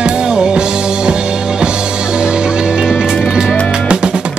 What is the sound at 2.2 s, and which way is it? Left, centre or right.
Music, right.